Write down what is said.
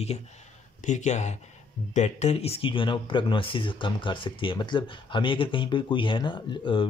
ठीक है। फिर क्या है, बेटर इसकी जो है ना वो प्रोग्नोसिस कम कर सकती है। मतलब हमें अगर कहीं पे कोई है ना।